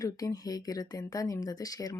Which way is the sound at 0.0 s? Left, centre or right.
Left.